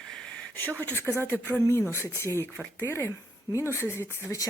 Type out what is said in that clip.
Що хочу сказати про мінуси цієї квартири. Мінуси, звичайно.